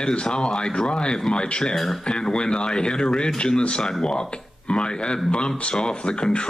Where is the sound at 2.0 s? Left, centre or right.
Left.